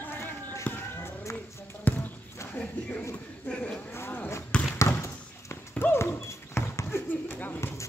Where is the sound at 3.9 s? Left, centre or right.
Left.